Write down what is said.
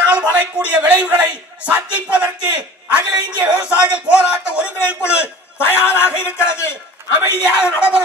வரக்கூடிய விளைவுகளை சந்திப்பதற்கு அகில இந்திய விவசாயிகள் போராட்ட ஒருங்கிணைப்பு குழு தயாராக இருக்கிறது. அமைதியாக நடைபெற.